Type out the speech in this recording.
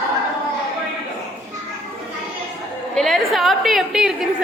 எல்லாரும் சாப்பிட்டு எப்படி இருக்குன்னு.